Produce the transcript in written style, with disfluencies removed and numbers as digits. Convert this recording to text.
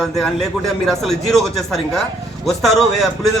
అంతే కానీ లేకుంటే మీరు అసలు జీరోకి వచ్చేస్తారు. ఇంకా వస్తారు పులివెందుల.